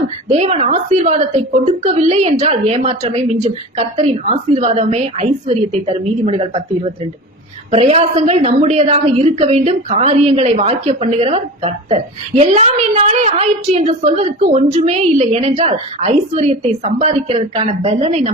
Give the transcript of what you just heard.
தேவன் ஆசீர்வாதத்தை கொடுக்கவில்லை என்றால் ஏமாற்றமே மிஞ்சும். கர்த்தரின் ஆசீர்வாதமே ஐஸ்வர்யத்தை தரும். நீதிமொழிகள் 10:22. பிரயாசங்கள் நம்முடையதாக இருக்க வேண்டும். காரியங்களை வாய்க்க பண்ணுகிறவர் கர்த்தர். எல்லாம் என்னாலே ஆயிற்று என்று சொல்வதற்கு ஒன்றுமே இல்லை. ஏனென்றால் ஐஸ்வர்யத்தை சம்பாதிக்கிறதுக்கான பலனை.